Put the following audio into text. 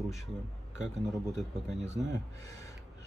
Как оно работает, пока не знаю.